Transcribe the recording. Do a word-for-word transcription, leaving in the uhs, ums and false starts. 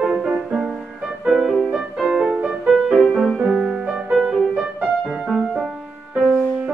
(no speech)